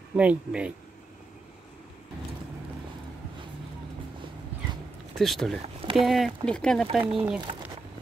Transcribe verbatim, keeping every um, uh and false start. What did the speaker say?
Бай, бай. Ты что ли? Да, легка на помине.